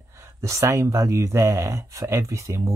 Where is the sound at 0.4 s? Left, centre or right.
Right.